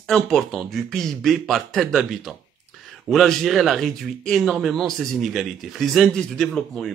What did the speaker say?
Important du PIB par tête d'habitant. Où l'Algérie, elle a réduit énormément ses inégalités. Les indices du développement.